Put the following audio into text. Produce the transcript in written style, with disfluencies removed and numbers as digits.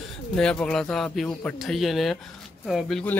नया पकड़ा था, अभी वो पट्ठा ही है नया, बिल्कुल।